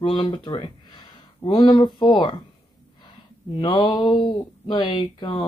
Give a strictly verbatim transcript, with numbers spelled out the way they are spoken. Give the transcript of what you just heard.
Rule number three. Rule number four. No, like, um.